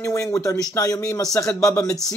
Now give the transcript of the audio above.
Continuing with our Mishnah Yomi Masechet Baba Metzia.